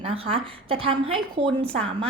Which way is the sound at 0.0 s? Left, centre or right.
Right.